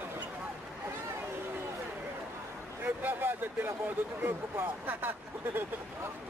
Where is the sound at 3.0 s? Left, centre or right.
Right.